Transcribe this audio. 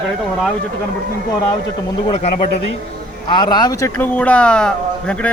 ఇక్కడైతే ఒక రావి చెట్టు కనబడుతుంది, ఇంకో రావి చెట్టు ముందు కూడా కనబడ్డది. ఆ రావి చెట్లు కూడా.